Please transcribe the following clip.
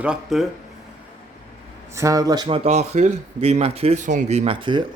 Kvadratdır. Sənədləşmə daxil, qiyməti, son qiyməti.